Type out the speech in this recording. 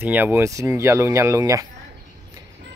Thì nhà vườn xin giao lưu nhanh luôn nha.